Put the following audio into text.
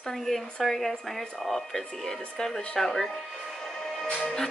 Fun and games. Sorry guys, my hair's all frizzy. I just got out of the shower not